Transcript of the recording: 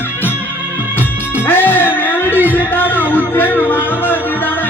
હે મેલડી જે દાડા ઉજ્જૈન માળવા જે દાડા.